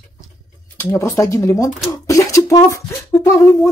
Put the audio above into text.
У меня просто один лимон. Блять, упал лимон.